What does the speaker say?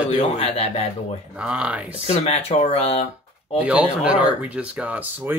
We don't have that bad boy. Nice. It's gonna match our the alternate art we just got. Sweet.